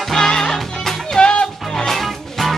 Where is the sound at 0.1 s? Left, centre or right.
Centre.